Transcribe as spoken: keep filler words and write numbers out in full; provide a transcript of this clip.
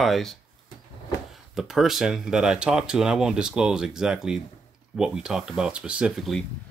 The person that I talked to, and I won't disclose exactly what we talked about specifically.